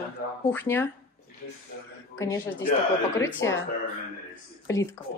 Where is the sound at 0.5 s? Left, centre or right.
Centre.